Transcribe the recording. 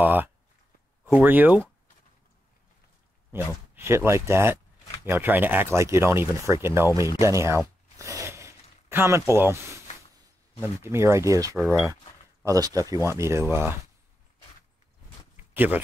Who are you? You know, shit like that. You know, trying to act like you don't even freaking know me. Anyhow, comment below. Give me your ideas for other stuff you want me to give a